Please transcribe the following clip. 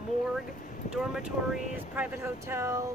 Morgue, dormitories, private hotel.